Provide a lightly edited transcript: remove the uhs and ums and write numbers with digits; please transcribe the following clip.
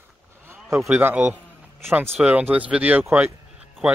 Hopefully that'll transfer onto this video quite